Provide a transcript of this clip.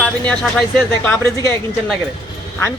ক্লাবে নিয়ে শাসাইছে যে ক্লাবের জিগায় কিনছেন না কেন। আমি।